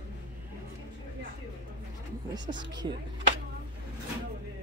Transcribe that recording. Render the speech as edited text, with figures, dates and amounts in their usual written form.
This is cute.